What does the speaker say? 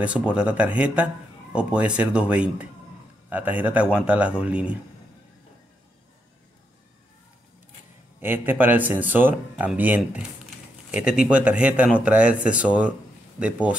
Soportar esta tarjeta o puede ser 220. La tarjeta te aguanta las dos líneas. Este es para el sensor ambiente. Este tipo de tarjeta no trae el sensor de pozo.